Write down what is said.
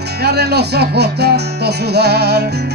Me arden los ojos tanto sudar.